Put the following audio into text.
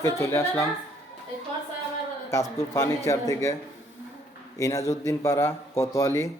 চলে আসলাম কাঁচপুর ফার্নিচার থেকে, ইনাজউদ্দিন পাড়া, কোতোয়ালি।